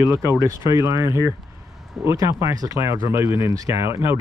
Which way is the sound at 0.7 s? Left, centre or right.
Right.